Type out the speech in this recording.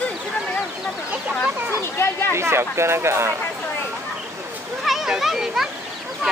最小个那个啊。还有那个。